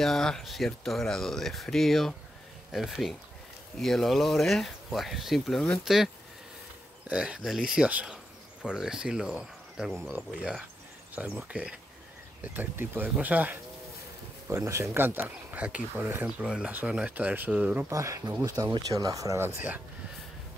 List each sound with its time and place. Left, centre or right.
0.0 s speech: centre
7.1 s speech: centre
11.4 s speech: centre
14.5 s speech: right
16.4 s speech: centre
17.8 s speech: right
18.4 s speech: right
19.3 s speech: right